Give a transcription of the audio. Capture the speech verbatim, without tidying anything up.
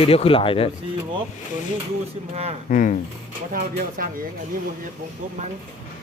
เดียวคือหลายแท้ สี่หกตัวนี้ยูสิบห้า อืม พอเท่าเดียวก็สร้างเอง อันนี้วงเฮ็ดวงกบมัน